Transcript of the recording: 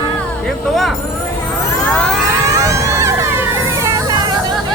เตรียมตัว